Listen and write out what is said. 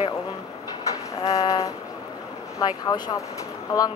Their own like house shop along.